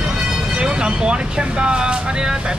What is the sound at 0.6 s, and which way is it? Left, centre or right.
Speech, right.